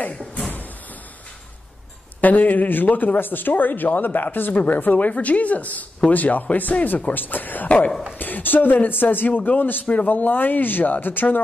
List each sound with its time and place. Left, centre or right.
0.0 s slam: left
2.2 s a man's voice: left